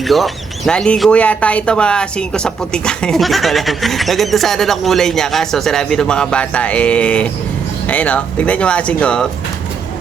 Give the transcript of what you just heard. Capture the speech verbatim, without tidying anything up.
Naligo yata ito mga singko sa putika. Hindi ko alam. Maganda sana ng kulay niya. Kaso sinabi ng mga bata eh, ayun o, tignan nyo mga singko.